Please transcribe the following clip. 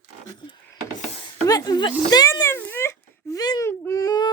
Ти не він.